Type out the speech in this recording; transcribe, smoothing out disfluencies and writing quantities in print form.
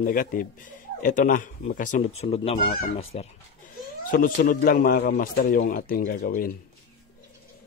Negative. Ito na, magkasunod-sunod na mga kamaster. Sunod-sunod lang mga kamaster yung ating gagawin.